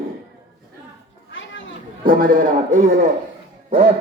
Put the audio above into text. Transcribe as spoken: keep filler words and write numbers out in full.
সম্মানিত আমার, এই হলো।